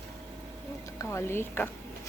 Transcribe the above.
Ось така алейка.